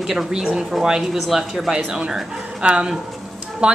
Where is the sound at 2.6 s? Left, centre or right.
Centre.